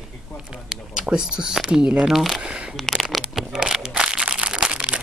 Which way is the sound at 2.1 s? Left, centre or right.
Centre.